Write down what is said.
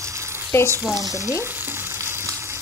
Taste బాగుంటుంది.